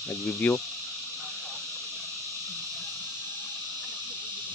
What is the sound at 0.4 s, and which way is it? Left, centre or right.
Speech, centre.